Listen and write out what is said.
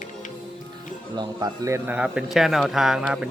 ลองตัดเล่นนะครับ เป็นแค่แนวทางนะครับเป็น